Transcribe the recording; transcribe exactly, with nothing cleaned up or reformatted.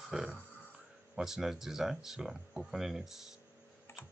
uh, Multinex Design. So I'm opening it.